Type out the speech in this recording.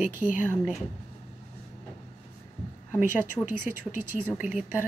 देखी है हमने। हमेशा छोटी से छोटी चीज़ों के लिए तरस।